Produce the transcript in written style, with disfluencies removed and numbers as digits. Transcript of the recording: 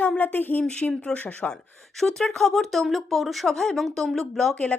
সামলাতে হিমশিম প্রশাসন। সূত্রের খবর, তমলুক পৌরসভা এবং তমলুক ব্লক এলাকা।